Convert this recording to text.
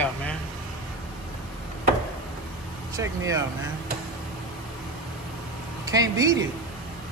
Out, man. Check me out, man. Can't beat it.